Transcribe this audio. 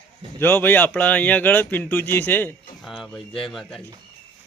જો ભાઈ, આપણા અહીંયા આગળ પિન્ટુજી છે. હા ભાઈ, જય માતાજી.